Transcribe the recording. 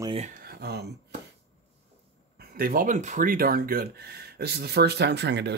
They've all been pretty darn good. This is the first time trying a